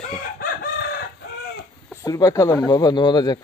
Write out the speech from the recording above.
Sür bakalım baba, ne olacak?